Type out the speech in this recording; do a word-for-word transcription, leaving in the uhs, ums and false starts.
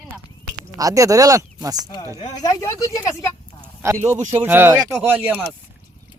হাত দিয়ে ধরে এলাম মাছ। অবশ্যই অবশ্যই একটা হোয়ালিয়া মাছ।